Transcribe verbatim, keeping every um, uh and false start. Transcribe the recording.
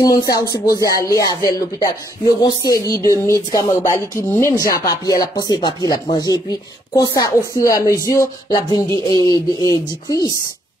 Moun sa ou sipoze ale avè l lopital. Yo gon seri de medikaman yo ba li ki menm jan papye, l ap panse papye l ap manje, epi konsa au fur et à mesure, l ap vin de, de, decrease.